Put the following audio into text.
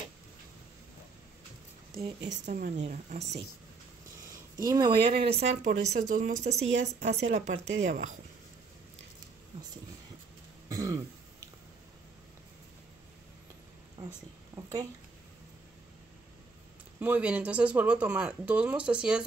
De esta manera, así. Y me voy a regresar por esas dos mostacillas hacia la parte de abajo. Así. Así, ok. Muy bien, entonces vuelvo a tomar dos mostacillas.